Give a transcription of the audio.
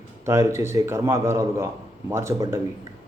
తయారు చేసే కర్మాగారాలుగా మార్చబడ్డవి.